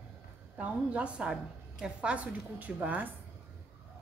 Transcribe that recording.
Então, já sabe, é fácil de cultivar.